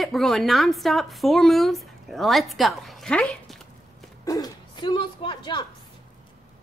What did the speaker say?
We're going nonstop, 4 moves. Let's go, okay? Sumo squat jumps.